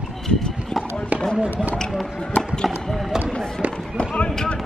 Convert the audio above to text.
One more time, folks, the captain.